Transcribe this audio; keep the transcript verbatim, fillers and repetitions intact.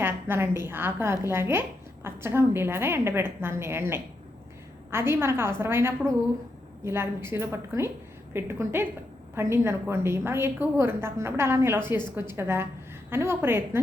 చేస్తున్నానండి. ఆకు ఆకులాగే పచ్చగా ఉండేలాగా ఎండబెడుతున్నాను ఎండని. అది మనకు అవసరమైనప్పుడు ఇలా మిక్సీలో పట్టుకుని పెట్టుకుంటే పండింది అనుకోండి, మనం ఎక్కువ గోరింటాకు ఉన్నప్పుడు అలా నిల్వ చేసుకోవచ్చు కదా అని ఒక ప్రయత్నం.